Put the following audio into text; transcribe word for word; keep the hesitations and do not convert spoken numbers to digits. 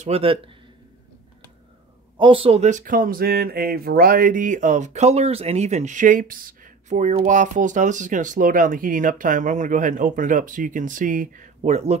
With it. Also, this comes in a variety of colors and even shapes for your waffles. Now this is gonna slow down the heating up time. I'm gonna go ahead and open it up so you can see what it looks